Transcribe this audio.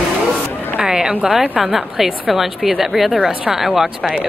All right, I'm glad I found that place for lunch because every other restaurant I walked by, it